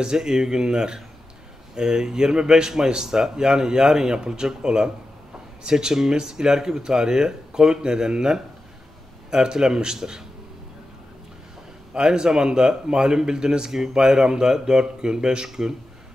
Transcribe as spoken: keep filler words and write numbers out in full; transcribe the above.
Herkese iyi günler. yirmi beş Mayıs'ta, yani yarın yapılacak olan seçimimiz ileriki bir tarihe Covid nedeniyle ertelenmiştir. Aynı zamanda malum bildiğiniz gibi bayramda dört gün, beş gün.